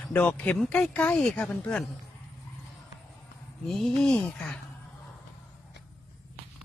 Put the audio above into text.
ดอกเข็มใกล้ๆค่ะเพื่อนๆ นี่ค่ะ